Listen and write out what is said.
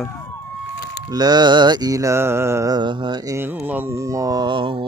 لا إله إلا الله.